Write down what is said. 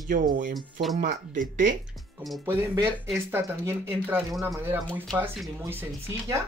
En forma de T. Como pueden ver, esta también entra de una manera muy fácil y muy sencilla.